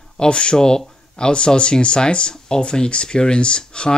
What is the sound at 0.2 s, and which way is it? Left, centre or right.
Speech, left.